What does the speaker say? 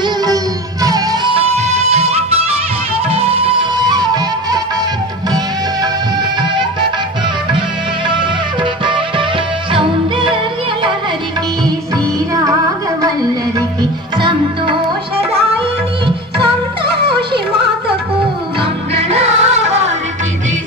సౌందర్యలహరికి శ్రీరాగవల్లరికి సంతోషదాయిని సంతోషి మాతకు మంగళహారతి.